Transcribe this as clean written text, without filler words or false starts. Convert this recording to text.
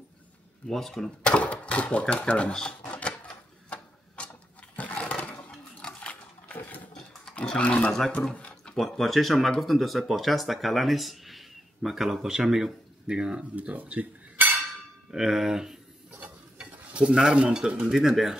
واز کنم، خوب پاکت کردنش. ایشان من مزه کنم. پاچه من گفتم دوستا پاچه است، کله نیست. من کلا پاچه می‌گم دیگه. چی خوب نرم هم دیدن دیگه.